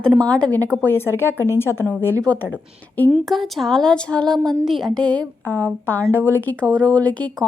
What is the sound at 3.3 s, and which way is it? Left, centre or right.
Speech, centre.